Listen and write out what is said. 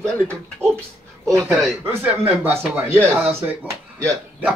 And little toops out of it. We say member survive. Yes. I say, go. Yeah.